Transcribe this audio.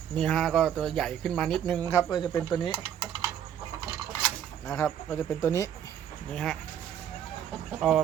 นี่ฮะก็ตัวใหญ่ขึ้นมานิดนึงครับ ก็จะเป็นตัวนี้ นะครับ ก็จะเป็นตัวนี้ นี่ฮะ ก็